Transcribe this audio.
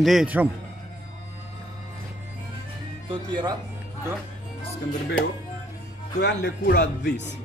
Faleminderit shumë. Këto tjera, këto, Skënderbeu, këto janë lëkura të dhisë.